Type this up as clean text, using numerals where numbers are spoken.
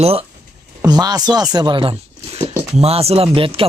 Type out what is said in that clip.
মাছও আছে আবার, এটা মাছ হলাম ভেটকা।